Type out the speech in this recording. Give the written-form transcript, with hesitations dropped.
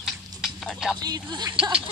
Jesus.